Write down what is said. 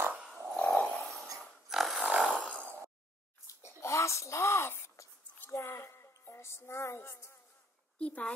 Er schläft. Ja, er schnarcht. Die beiden.